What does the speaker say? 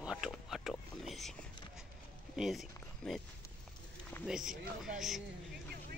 What amazing, amazing, amazing, amazing, amazing.